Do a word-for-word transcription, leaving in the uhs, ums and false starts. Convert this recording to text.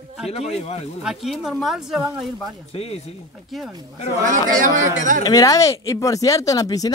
Sí, la va a llevar alguna. Aquí normal se van a ir varias. Sí, sí. Aquí van a ir varias. Pero bueno, que ya van a quedar. Mira, ve, y por cierto, en la piscina.